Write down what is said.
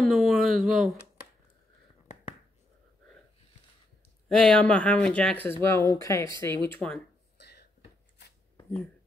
The water as well. Hey, I'm a Hungry Jack's as well, or KFC. Which one?